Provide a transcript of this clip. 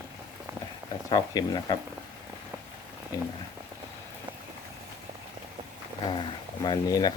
ถ้าชอบเค็มนะครับ นี่นะ ประมาณนี้นะ